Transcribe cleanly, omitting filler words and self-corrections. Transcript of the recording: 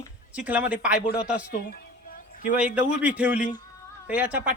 चिखलामध्ये पाय बुडवत असतो किंवा एकदा उभी ठेवली तर याच्या पाठी.